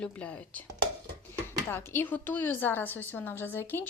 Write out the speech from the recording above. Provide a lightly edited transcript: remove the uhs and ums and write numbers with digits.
Полюбляють. Так, і готую зараз, ось вона вже закінчилася.